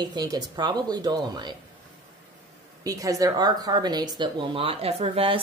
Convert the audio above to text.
Think it's probably dolomite because there are carbonates that will not effervesce.